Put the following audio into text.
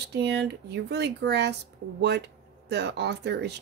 You really grasp what the author is